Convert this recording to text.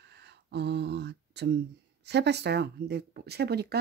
좀 세봤어요. 근데 세보니까.